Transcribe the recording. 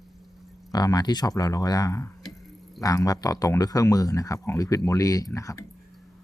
ก็มาที่ shop เราก็จะ ล้างแบบต่อตรงด้วยเครื่องมือนะครับของ Liqui Moly นะครับ